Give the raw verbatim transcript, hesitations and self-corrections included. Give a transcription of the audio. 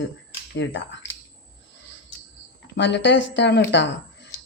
ഇടാം. നല്ല ടേസ്റ്റാണ് കേട്ടോ.